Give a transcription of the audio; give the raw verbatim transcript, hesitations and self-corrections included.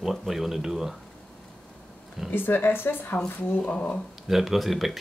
What, what you want to do. Uh. Mm. Is the excess harmful or? Yeah, because it's bacteria.